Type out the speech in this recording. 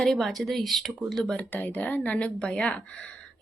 ಸರಿ ಬಾಚಿದ್ರೆ ಇಷ್ಟು ಕೂದಲು ಬರ್ತಾ ಇದೆ. ನನಗೆ ಭಯ.